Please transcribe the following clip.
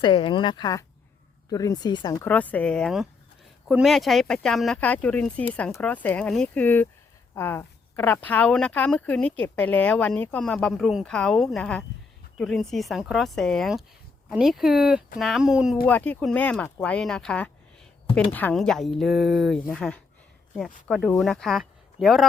แสงนะคะ จุลินทรีย์สังเคราะห์แสง คุณแม่ใช้ประจำนะคะ จุลินทรีย์สังเคราะห์แสง อันนี้คือ กระเพรานะคะ เมื่อคืนนี้เก็บไปแล้ว วันนี้ก็มาบำรุงเขานะคะ จุลินทรีย์สังเคราะห์แสง อันนี้คือน้ำมูลวัวที่คุณแม่หมักไว้นะคะ เป็นถังใหญ่เลยนะคะ เนี่ยก็ดูนะคะ เดี๋ยวเรา